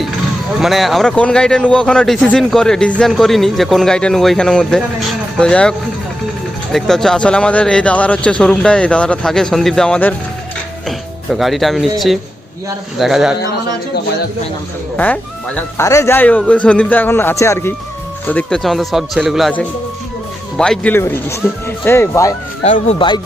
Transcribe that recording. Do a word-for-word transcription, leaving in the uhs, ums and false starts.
মানে আমরা কোন গাড়িটা নেবো এখনও ডিসিশন করে ডিসিশন করিনি যে কোন গাড়িটা নেবো এখানের মধ্যে। তো যাই হোক, দেখতে পাচ্ছ আসলে আমাদের এই দাদার হচ্ছে শোরুমটা, এই দাদাটা থাকে সন্দীপ দা আমাদের। তো গাড়িটা আমি নিচ্ছি, দেখা যাক। হ্যাঁ, আরে যাই হোক, ওই সন্দীপ দা এখন আছে আর কি। তো দেখতে পাচ্ছ আমাদের সব ছেলেগুলো আছে। বাইক ডেলিভারি, এই বাইক আর বাইক।